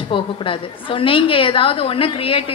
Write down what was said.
போகக்கூடாது. ஸோ நீங்கள் ஏதாவது ஒன்று கிரியேட்டிவ்.